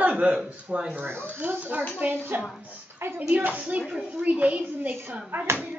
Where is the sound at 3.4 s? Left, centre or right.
Right.